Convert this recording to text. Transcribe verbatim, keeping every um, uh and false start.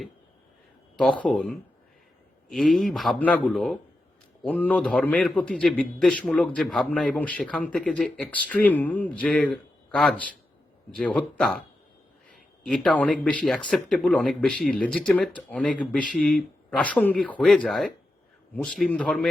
তখন এই ভাবনাগুলো, অন্য ধর্মের প্রতি যে বিদ্বেষমূলক যে ভাবনা এবং সেখান থেকে যে এক্সট্রিম যে কাজ, যে হত্যা, এটা অনেক বেশি অ্যাকসেপ্টেবল, অনেক বেশি লেজিটিমেট, অনেক বেশি প্রাসঙ্গিক হয়ে যায় মুসলিম ধর্মে।